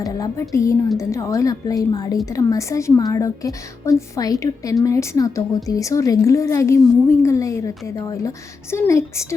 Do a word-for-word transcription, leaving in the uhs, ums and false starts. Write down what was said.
ಬರಲ್ಲ. ಬಟ್ ಏನು ಅಂತಂದರೆ, ಆಯಿಲ್ ಅಪ್ಲೈ ಮಾಡಿ ಈ ಥರ ಮಸಾಜ್ ಮಾಡೋಕ್ಕೆ ಒಂದು five to ten minutes ನಾವು ತೊಗೋತೀವಿ. ಸೊ ರೆಗ್ಯುಲರಾಗಿ ಮೂವಿಂಗಲ್ಲೇ ಇರುತ್ತೆ ಇದು oil. So next.